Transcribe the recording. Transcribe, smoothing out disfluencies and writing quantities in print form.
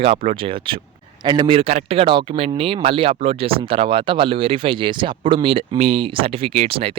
Upload చేయొచ్చు. And మీరు కరెక్ట్గా డాక్యుమెంట్ని మళ్ళీ అప్లోడ్ చేసిన తర్వాత వాళ్ళు వెరిఫై చేసి అప్పుడు మీ సర్టిఫికేట్స్ని అయితే.